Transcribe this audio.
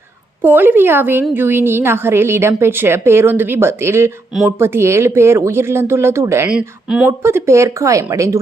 போலிவியாவின் யுயினி நகரில் இடம்பெற்ற பேருந்து விபத்தில் 37 பேர் உயிரிழந்துள்ளதுடன் 30 பேர் காயமடைந்துள்ளனர்.